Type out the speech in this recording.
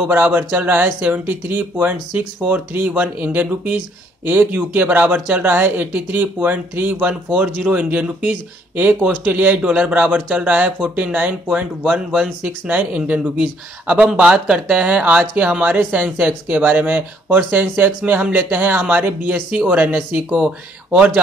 बराबर चल रहा है 73.6431 इंडियन रुपीज़। एक यूके बराबर चल रहा है 83.3140 इंडियन रुपीज़। एक ऑस्ट्रेलियाई डॉलर बराबर चल रहा है 49.1169 इंडियन रुपीज़। अब हम बात करते हैं आज के हमारे सेंसेक्स के बारे में, और सेंसेक्स में हम लेते हैं हमारे बीएसई और एनएसई को, और।